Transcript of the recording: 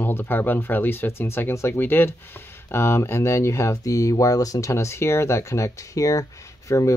Hold the power button for at least 15 seconds like we did. And then you have the wireless antennas here that connect here. If you remove